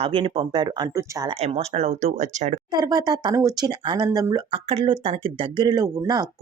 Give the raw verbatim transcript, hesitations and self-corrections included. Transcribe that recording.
కావ్యని పంపాడు అంటూ చాలా ఎమోషనల్ అవుతూ వచ్చాడు. తర్వాత తను వచ్చిన ఆనందంలో అక్కడలో తనకి దగ్గరలో ఉన్న.